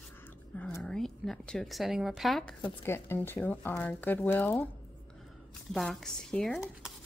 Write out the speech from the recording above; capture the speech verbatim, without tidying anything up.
All right, not too exciting of a pack. Let's get into our Goodwill box here.